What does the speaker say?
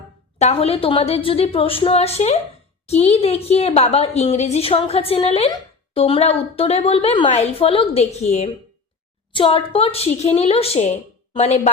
তাহলে তোমাদের যদি প্রশ্ন আসে কি দেখিয়ে বাবা ইংরেজি সংখ্যা চেনালেন, তোমরা উত্তরে বলবে মাইল ফলক দেখিয়ে। চটপট শিখে নিল সে, মানে।